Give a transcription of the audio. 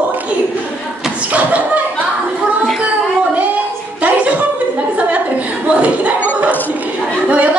大きい。仕方ない。心君もね、大丈夫って慰め合ってる。もうできないものだし。でもよか